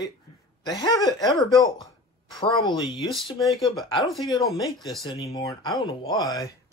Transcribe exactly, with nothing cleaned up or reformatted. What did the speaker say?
They haven't Everbilt probably used to make it, but I don't think they don't make this anymore. I don't know why.